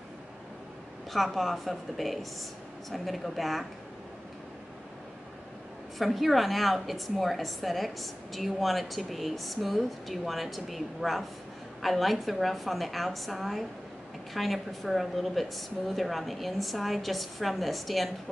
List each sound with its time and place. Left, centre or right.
1.1 s a woman's voice: centre
5.9 s a woman's voice: centre